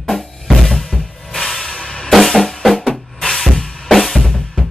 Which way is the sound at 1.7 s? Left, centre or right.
Left.